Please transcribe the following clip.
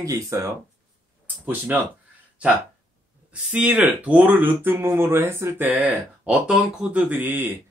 게 있어요. 보시면 자, C를 도를 으뜸음으로 했을 때 어떤 코드들이